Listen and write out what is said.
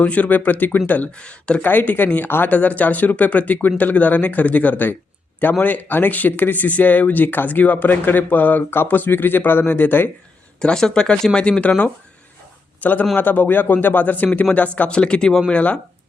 200 रुपये प्रति क्विंटल, तर काही ठिकाणी 8400 रुपये प्रति क्विंटल दराने खरेदी करत आहे. त्यामुळे अनेक शेतकरी CCIऐवजी खाजगी व्यापाऱ्यांकडे कापूस विक्रीचे प्राधान्य देत आहे. तर अशाच प्रकारची माहिती मित्रांनो. चला तर मग आता बघूया कोणत्या बाजार समितीमध्ये आज कापसाला किती भाव मिळाला.